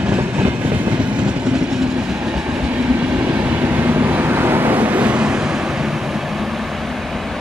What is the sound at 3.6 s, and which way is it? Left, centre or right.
Vehicle, right.